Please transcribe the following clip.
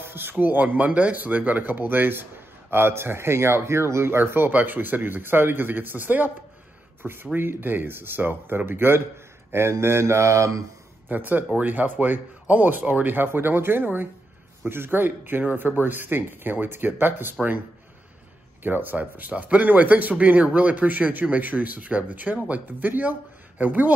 School on Monday, so they've got a couple days to hang out here. Philip actually said he was excited because he gets to stay up for 3 days, so that'll be good. And then that's it. Already halfway, almost already halfway done with January, which is great. January and February stink. Can't wait to get back to spring, get outside for stuff. But anyway, thanks for being here. Really appreciate you. Make sure you subscribe to the channel, like the video, and we will